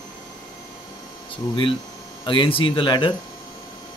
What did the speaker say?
So we'll again see in the ladder.